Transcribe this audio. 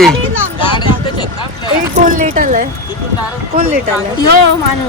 ए, कोण लेट आलाय? कोण लेट आलाय? यो माणूस.